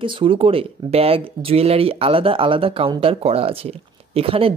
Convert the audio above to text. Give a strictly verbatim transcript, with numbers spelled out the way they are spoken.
শুরু করে bag, jewellery আলাদা আলাদা কাউন্টার করা আছে এখানে।